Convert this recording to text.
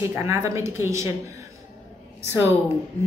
Take another medication. So.